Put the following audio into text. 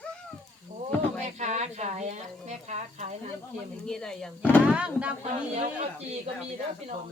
โอ้แม่ค้าขายฮะแม่ค้าขายหนังเค็ม อย่างนี้ได้ยัง ยังดำกว่านี้ ข้าวเหนียวข้าวจีก็มีด้วยพี่น้อง